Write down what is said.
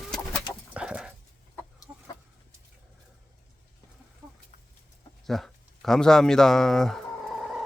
자, 감사합니다.